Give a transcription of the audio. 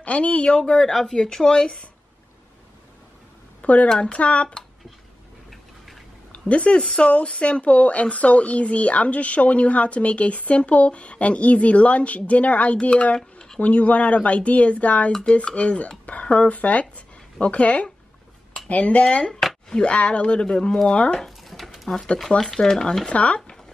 Any yogurt of your choice. Put it on top. This is so simple and so easy. I'm just showing you how to make a simple and easy lunch, dinner idea. When you run out of ideas, guys, this is perfect. Okay? And then you add a little bit more of the clustered on top.